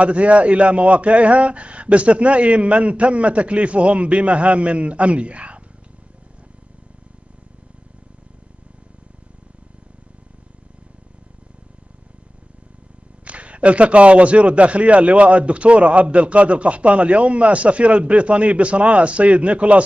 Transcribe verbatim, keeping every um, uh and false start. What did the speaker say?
إعادتها إلى مواقعها باستثناء من تم تكليفهم بمهام أمنية. التقى وزير الداخلية اللواء الدكتور عبد القادر قحطان اليوم السفير البريطاني بصنعاء السيد نيكولاس.